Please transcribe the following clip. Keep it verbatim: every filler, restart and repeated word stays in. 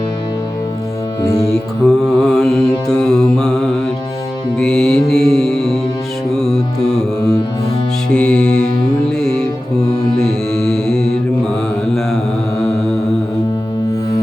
লিখন তোমার বিনি সুতোর শিউলি ফুলের মালা।